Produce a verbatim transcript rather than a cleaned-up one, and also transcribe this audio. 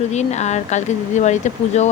দিন, আর কালকে দিদির বাড়িতে পুজোও।